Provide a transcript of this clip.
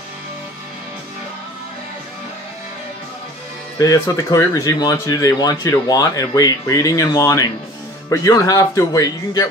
That's what the Koviet regime wants you to do. They want you to want and wait, waiting and wanting. But you don't have to wait. You can get